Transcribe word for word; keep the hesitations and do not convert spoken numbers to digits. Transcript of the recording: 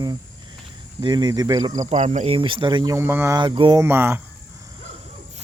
Dini-develop na farm na imis na rin yung mga goma.